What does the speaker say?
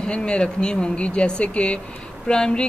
जहन में रखनी होंगी, जैसे कि प्राइमरी।